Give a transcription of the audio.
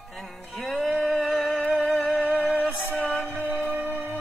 And yes, I know.